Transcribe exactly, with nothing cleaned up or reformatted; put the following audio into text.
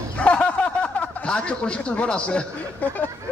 다 조금씩 뚫어놨어요.